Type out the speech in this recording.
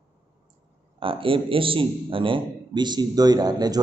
આ એસી અને બીસી દોર્યા એટલે.